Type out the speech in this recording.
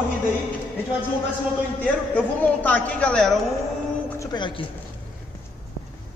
Corrida aí. A gente vai desmontar esse motor inteiro. Eu vou montar aqui, galera, o... Deixa eu pegar aqui.